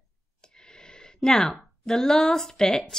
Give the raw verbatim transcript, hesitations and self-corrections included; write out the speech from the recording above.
Now, the last bit.